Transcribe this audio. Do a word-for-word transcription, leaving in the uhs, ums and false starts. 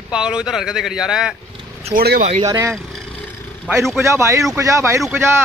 पागलों की तरह हरकतें करी जा रहा है, छोड़ के भागी जा रहे हैं। भाई रुक जा, भाई रुक जा, भाई रुक जा।